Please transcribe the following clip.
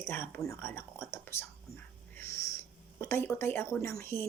Kahapon akala ko katapusan ko na. Utay-utay ako ng.